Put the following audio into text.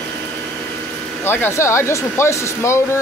Like I said, I just replaced this motor.